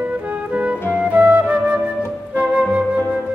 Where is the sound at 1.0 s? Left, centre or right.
Right.